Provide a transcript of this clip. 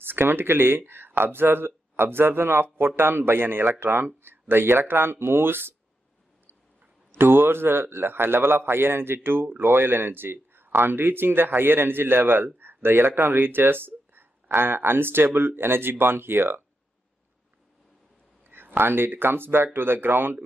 Schematically, absorption of photon by an electron. The electron moves towards the level of higher energy to lower energy. On reaching the higher energy level, the electron reaches an unstable energy band here, and it comes back to the ground.